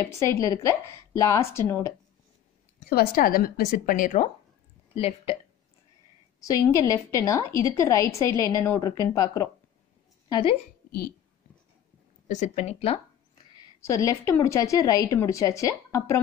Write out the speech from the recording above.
Left சைடில் இருக்கிற last node. So first அதை விசிட் பண்ணிடுறோம், லெஃப்ட்டு. ஸோ இங்கே லெஃப்ட்டுனா இதுக்கு ரைட் சைடில் என்ன நோடு இருக்குன்னு பார்க்குறோம், அது இ. விசிட் பண்ணிக்கலாம். ஸோ லெஃப்ட் முடிச்சாச்சு, ரைட்டு முடிச்சாச்சு. அப்புறம்.